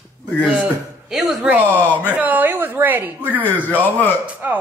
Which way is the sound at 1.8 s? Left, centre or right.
Left.